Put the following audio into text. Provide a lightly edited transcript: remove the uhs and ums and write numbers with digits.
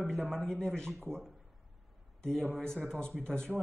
Mila manana énergie koa. De amin'ny resaka transmutation.